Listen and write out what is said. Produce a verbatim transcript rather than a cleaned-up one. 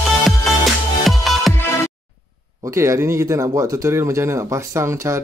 Okey, hari ni kita nak buat tutorial macam mana nak pasang charger.